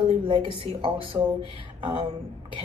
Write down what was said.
Legacy also can